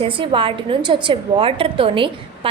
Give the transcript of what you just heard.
చేసి వాటి నుంచి వచ్చే వాటర్తోని.